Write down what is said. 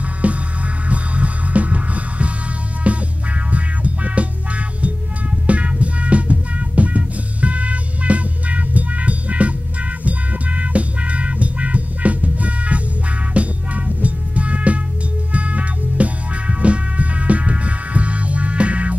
(no speech)